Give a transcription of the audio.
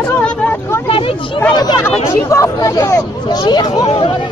برای چی؟ چی گفت مگه؟ چی خوند؟